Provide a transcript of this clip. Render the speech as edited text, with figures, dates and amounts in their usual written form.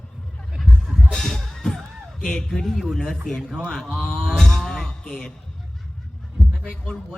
เกตคือที่อยู่เหนือเสียนเขาอ่ะ อ๋อ อันนั้นเกต มันเป็นคนหัว